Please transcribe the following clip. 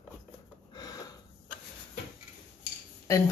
And